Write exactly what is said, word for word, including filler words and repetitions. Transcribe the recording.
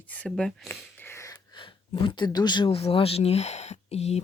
Себе. Будьте дуже уважні і.